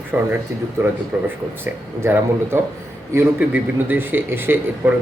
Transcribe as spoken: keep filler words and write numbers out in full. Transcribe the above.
শরণার্থী যুক্তরাজ্য প্রবেশ করছে, যারা মূলত ইউরোপের বিভিন্ন দেশে এসে এরপরে।